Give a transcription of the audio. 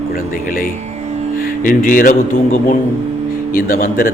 குழந்தைகளே, இன்று இரவு தூங்கும் முன் இந்த மந்திர.